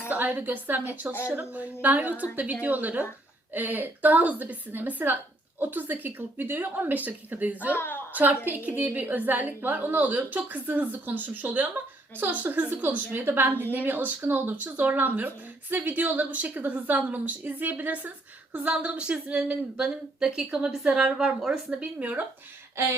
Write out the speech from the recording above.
Size ayrı göstermeye çalışırım. Ben YouTube'da videoları daha hızlı bitsin diye. Mesela 30 dakikalık videoyu 15 dakikada izliyorum. Çarpı 2 diye bir özellik var. Onu alıyorum. Çok hızlı hızlı konuşmuş oluyor ama sonuçta hızlı konuşmaya da ben dinlemeye alışkın olduğum için zorlanmıyorum. Size videoları bu şekilde hızlandırılmış izleyebilirsiniz. Hızlandırılmış izlemenin benim dakikama bir zararı var mı orasını bilmiyorum.